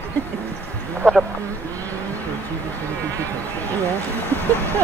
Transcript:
Yeah.